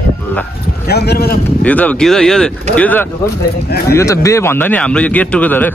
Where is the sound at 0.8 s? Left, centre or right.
Left.